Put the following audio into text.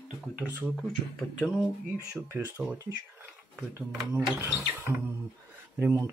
Такой торцевой ключик подтянул, и все, перестало течь. Поэтому, ну вот, ремонт.